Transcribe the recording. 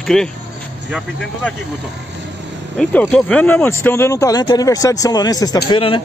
Crer. Já pintei tudo aqui, Guto. Então, eu tô vendo, né, mano? Vocês estão dando um talento. É aniversário de São Lourenço, sexta-feira, né?